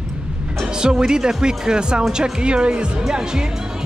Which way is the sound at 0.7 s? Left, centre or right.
Centre.